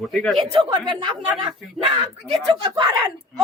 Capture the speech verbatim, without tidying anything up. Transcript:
কিছু করবেন না আপনারা, না কিছু করেন।